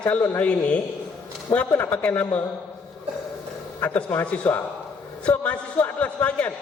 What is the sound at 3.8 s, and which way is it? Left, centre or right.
A man's voice, left.